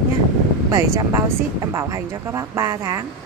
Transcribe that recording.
Nhá. 700 bao ship, em bảo hành cho các bác 3 tháng.